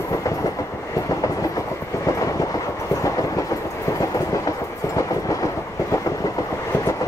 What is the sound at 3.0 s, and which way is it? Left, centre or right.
Train, left.